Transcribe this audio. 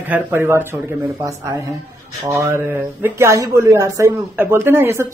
घर परिवार छोड़ के मेरे पास आए हैं और मैं क्या ही बोलूं यार, सही में बोलते ना ये सब।